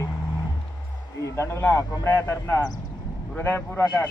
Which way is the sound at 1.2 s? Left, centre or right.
Left.